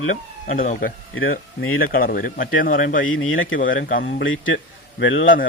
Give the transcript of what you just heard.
കണ്ടു നോക്ക്, ഇത് നീല കളർ വരും. മറ്റേന്ന് പറയുമ്പോൾ ഈ നീലയ്ക്ക് പകരം കംപ്ലീറ്റ് വെള്ള.